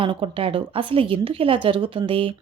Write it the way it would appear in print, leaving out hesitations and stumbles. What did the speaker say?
అనుకుంటాడు. అసలు ఎందుకు ఇలా జరుగుతుంది?